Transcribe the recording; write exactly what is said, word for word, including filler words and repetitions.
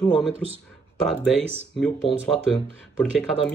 Quilômetros para dez mil pontos Latam, porque cada